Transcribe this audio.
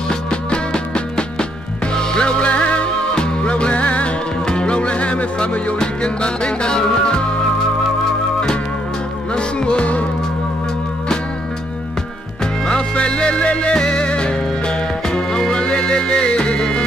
Wlɛ, wlɛ, wlɛ, wlɛ, me fame yo like ngba mɛn nga nun. Nan sun o. M'an fɛ lelele, m'an wla lelele.